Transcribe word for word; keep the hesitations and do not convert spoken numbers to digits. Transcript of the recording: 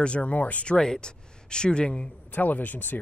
Or more straight shooting television series.